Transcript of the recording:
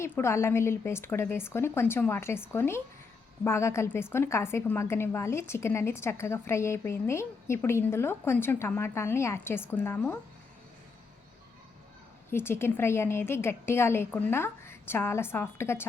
ఇప్పుడు అల్లం వెల్లుల్లి పేస్ట్ కూడా వేసుకొని కొంచెం వాటర్ వేసుకొని బాగా కలిపేసుకొని కాసేపు మగ్గనివ్వాలి. చికెన్ అనేది చక్కగా ఫ్రై అయిపోయింది. ఇప్పుడు ఇందులో కొంచెం టమాటాలని యాడ్ చేసుకుందాము. ఈ చికెన్ ఫ్రై అనేది గట్టిగా లేకుండా చాలా సాఫ్ట్గా.